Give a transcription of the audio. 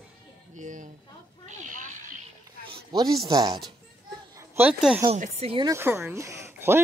Yeah. What is that? What the hell? It's a unicorn. What?